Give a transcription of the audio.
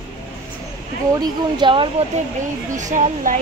গৌরীকুণ্ড যাওয়ার পথে এই বিশাল লাইট।